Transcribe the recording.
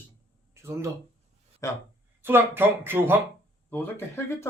죄송합니다. 야, 소장 경규황. 너 어저께 헬기타.